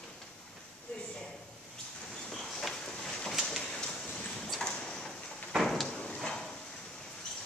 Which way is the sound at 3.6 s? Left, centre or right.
Centre.